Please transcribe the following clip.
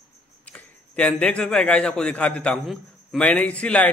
तो देख सकते हैं गाइस, आपको दिखा देता हूँ, मैंने इसी लाइट।